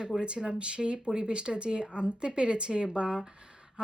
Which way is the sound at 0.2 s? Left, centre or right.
Right.